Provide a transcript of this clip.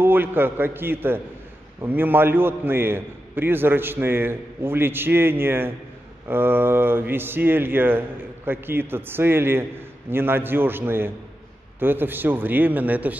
Только какие-то мимолетные, призрачные увлечения, веселье, какие-то цели ненадежные, то это все временно, это